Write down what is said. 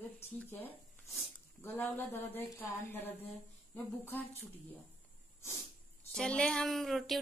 ठीक है, गला उला दर्द है, कान दर्द है, मैं बुखार छूट गया। चले हम रोटी।